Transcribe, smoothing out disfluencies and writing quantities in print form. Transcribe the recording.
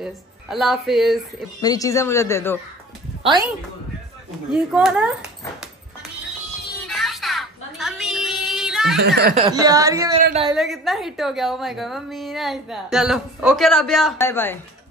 अल्लाह हाफिज। मेरी चीजें मुझे दे दो। आई ये कौन है यार? ये मेरा डायलॉग इतना हिट हो गया। ओ my God, mummy ना ऐसा। चलो okay Rabia, bye bye.